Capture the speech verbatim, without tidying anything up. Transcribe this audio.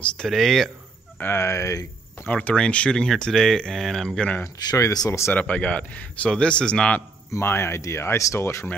Today, I out at the range shooting here today, and I'm gonna show you this little setup I got. So this is not my idea. I stole it from